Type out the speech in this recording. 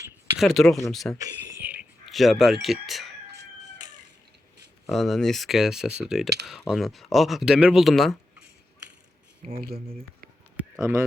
Hayırdır oğlum sen? Geber git. Ananı iskelet sesi duydu. Ana. Aa, demir buldum lan. Ne oldu demiri? Ama.